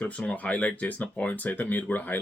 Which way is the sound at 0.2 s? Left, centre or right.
Left.